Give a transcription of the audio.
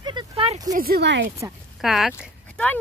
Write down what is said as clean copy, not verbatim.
Этот парк называется? Как? Кто